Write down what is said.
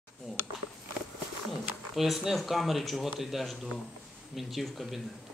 От. Ну, пояснив в камері, чого ти йдеш до ментів в кабінет.